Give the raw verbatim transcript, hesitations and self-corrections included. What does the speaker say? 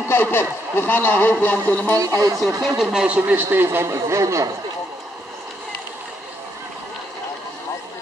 Kuiper. We gaan naar Hoogland en de man uit Geldermalsen is Stefan Velner.